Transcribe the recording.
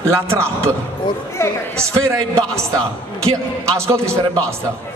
La trap. Sfera Ebbasta. Chi ascolti Sfera e Basta?